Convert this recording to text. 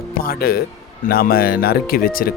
பாடு நாம் நறுக்கி வச்சிருக்க.